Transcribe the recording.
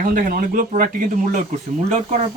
এখন দেখেন অনেকগুলো প্রোডাক্ট কিন্তু মোল্ড আউট করছে। মোল্ড আউট করার